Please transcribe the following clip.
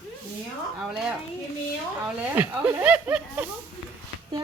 เอาแล้ว เอาแล้ว เอาแล้ว